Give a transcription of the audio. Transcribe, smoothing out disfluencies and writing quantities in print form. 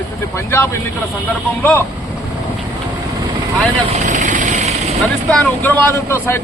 పంజాబ్ ఎన్నికల సందర్భంలో ఆయన ఖలిస్తాన్ ఉగ్రవాదులతో సైతం.